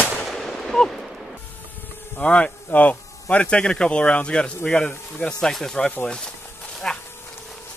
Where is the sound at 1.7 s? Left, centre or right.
Left.